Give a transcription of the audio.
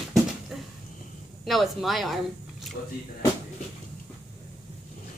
No, it's my arm. What's Ethan asking?